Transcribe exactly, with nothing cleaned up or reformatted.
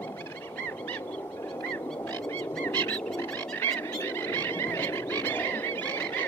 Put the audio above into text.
(no speech)